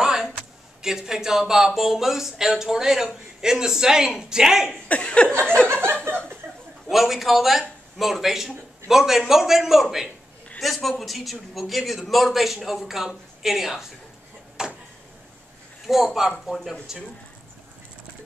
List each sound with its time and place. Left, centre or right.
0.0 s a sound: centre
0.8 s speech: centre
4.8 s speech: left
5.6 s chuckle: centre
6.4 s chuckle: right
6.9 s a man's voice: centre
14.6 s tick-tock: centre
15.9 s a man's voice: centre